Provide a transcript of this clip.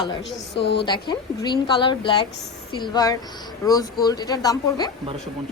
Colour. So দেখেন green colour, black, silver, rose gold. এটার দাম পড়বে 1250।